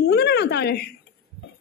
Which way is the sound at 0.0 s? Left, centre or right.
Left.